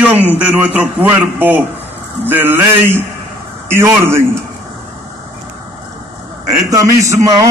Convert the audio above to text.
De nuestro cuerpo de ley y orden. Esta misma